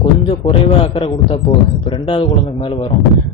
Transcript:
கொஞ்சம் குறைவாக அக்கறை கொடுத்தா போதும். இப்போ ரெண்டாவது குழந்தைக்கு மேலே வரும்.